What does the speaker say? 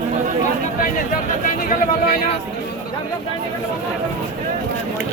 গেলে ভালো হয় না।